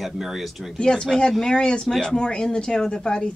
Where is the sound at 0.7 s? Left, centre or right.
Centre.